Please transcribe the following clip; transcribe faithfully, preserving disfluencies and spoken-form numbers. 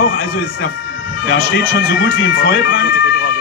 Also ist der, der steht schon so gut wie im Vollbrand.